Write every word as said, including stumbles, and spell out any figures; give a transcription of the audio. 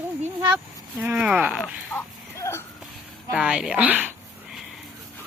ลุงบินครับ อ่า ตายแล้ว